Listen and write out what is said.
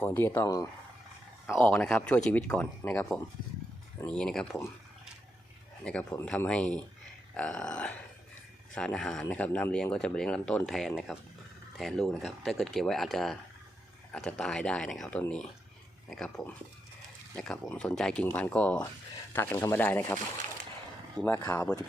ควรที่จะต้อง เอาออกนะครับ ช่วยชีวิตก่อนนะครับผม อันนี้นะครับผม นะครับผมทำให้ สารอาหารนะครับน้ำเลี้ยงก็จะไปเลี้ยงลำต้นแทนนะครับ แทนลูกนะครับ ถ้าเกิดเก็บไว้อาจจะตายได้นะครับต้นนี้ นะครับผม นะครับผมสนใจกิ่งพันธุ์ก็ทักกันเข้ามาได้นะครับ หิมะขาวเบอร์